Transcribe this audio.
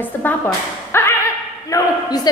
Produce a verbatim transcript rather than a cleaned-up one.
It's the Bopper. Ah, ah, ah. No, you said.